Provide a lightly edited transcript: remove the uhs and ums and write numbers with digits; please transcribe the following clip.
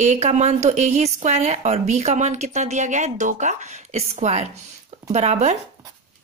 का मान तो a ही स्क्वायर है और b का मान कितना दिया गया है, 2 का स्क्वायर बराबर।